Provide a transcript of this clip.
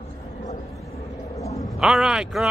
All right, Cry.